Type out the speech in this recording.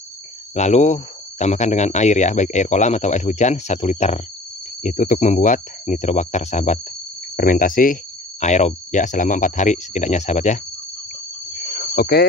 Lalu tambahkan dengan air ya, baik air kolam atau air hujan 1 liter. Itu untuk membuat Nitrobacter sahabat. Fermentasi aerob ya selama 4 hari setidaknya sahabat ya. Oke,